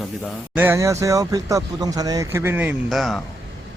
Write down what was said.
감사합니다. 네, 안녕하세요. 필탑 부동산의 케빈입니다.